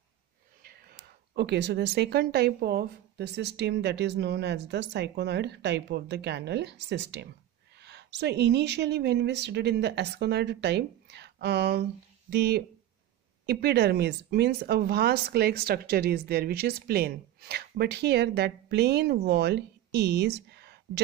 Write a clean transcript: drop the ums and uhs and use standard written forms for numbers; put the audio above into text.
Okay, so the second type of the system, that is known as the syconoid type of the canal system. So initially when we studied in the asconoid type, the epidermis means a vase-like structure is there which is plain, but here that plain wall is